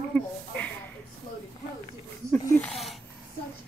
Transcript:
Of that exploded hose, it was.